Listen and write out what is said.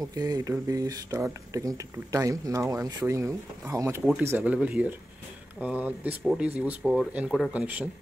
Okay, it will be start taking time. Now I'm showing you how much port is available here. This port is used for encoder connection.